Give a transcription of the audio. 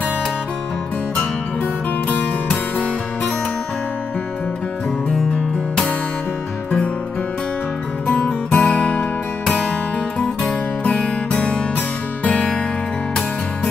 (no speech)